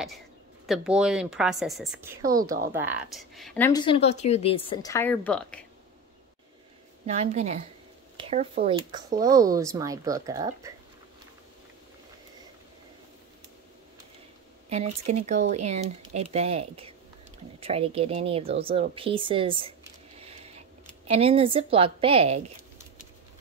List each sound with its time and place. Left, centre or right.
0.7 s speech: centre
7.1 s speech: right
8.2 s a sound: right
8.6 s speech: centre
14.7 s speech: right
20.2 s a sound: right
21.1 s speech: right